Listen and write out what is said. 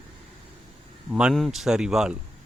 மண் சரிவால்.